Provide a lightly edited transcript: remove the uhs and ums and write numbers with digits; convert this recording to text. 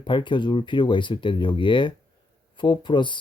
밝혀줄 필요가 있을 때는 여기에 for 플러스.